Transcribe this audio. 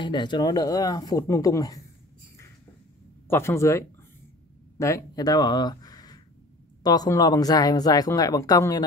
Để cho nó đỡ phụt lung tung này. Quặp xuống dưới. Đấy, người ta bảo to không lo bằng dài mà dài không ngại bằng cong, nên.